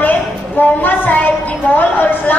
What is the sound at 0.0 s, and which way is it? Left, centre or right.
A woman's voice, left.